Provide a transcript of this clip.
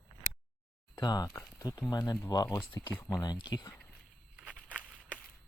Так, тут у мене два ось таких маленьких.